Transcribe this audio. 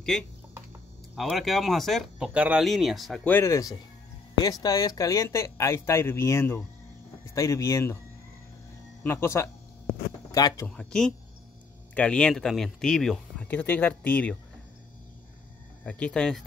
Ok. Ahora, ¿qué vamos a hacer? Tocar las líneas. Acuérdense. Esta es caliente, ahí está hirviendo. Está hirviendo. Una cosa cacho. Aquí, caliente también, tibio. Aquí esto tiene que estar tibio. Aquí está.